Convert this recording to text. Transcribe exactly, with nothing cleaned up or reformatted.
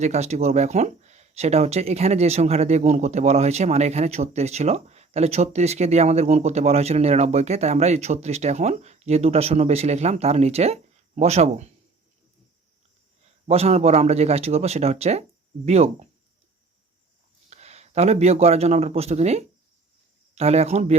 যে কাজটি করবো এখন সেটা হচ্ছে এখানে যে সংখ্যাটা দিয়ে গুণ করতে বলা হয়েছে, মানে এখানে ছত্রিশ ছিল, তাহলে ছত্রিশকে দিয়ে আমাদের গুণ করতে বলা হয়েছিল নিরানব্বইকে, তাই আমরা এই ছত্রিশটা এখন যে দুটা শূন্য বেশি লিখলাম তার নিচে বসাবো। বসানোর পর আমরা যে কাজটি করবো সেটা হচ্ছে বিয়োগ। তাহলে বিয়োগ করার জন্য আমরা প্রস্তুতি নিই। তাহলে এখন বিয়োগ।